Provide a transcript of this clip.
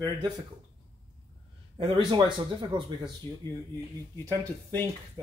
Very difficult. And the reason why it's so difficult is because you tend to think